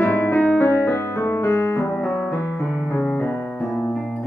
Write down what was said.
(no speech)